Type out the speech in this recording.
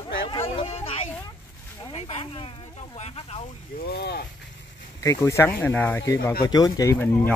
Cây củi sắn này nè, khi mà cô chú anh chị mình.